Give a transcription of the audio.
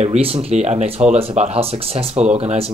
Recently, and they told us about how successful organizing